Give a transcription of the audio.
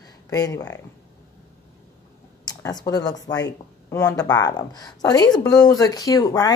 But anyway, that's what it looks like on the bottom. So these blues are cute, right?